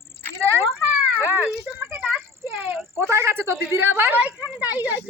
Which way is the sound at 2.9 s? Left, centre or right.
Right.